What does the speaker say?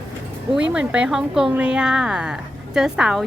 อุ้ยเหมือนไปฮ่องกงเลยอ่ะ เจอสาว